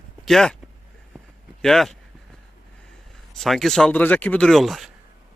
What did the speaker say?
Gel. Gel. Sanki saldıracak gibi duruyorlar.